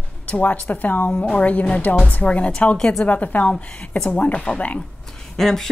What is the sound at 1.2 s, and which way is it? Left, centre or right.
Speech, left.